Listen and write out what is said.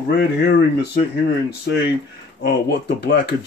Red herring to sit here and say what the black